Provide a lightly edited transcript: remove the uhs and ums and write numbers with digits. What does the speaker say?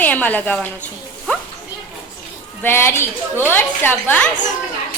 એમાં લગાવવાનો છે. હા, વેરી ગુડ, શાબાશ.